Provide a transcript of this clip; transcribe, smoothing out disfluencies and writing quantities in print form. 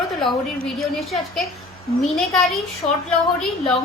তো লহরির ভিডিও নিয়ে এসেছি আজকে, মিনেকারি, শর্ট লহরি, লং।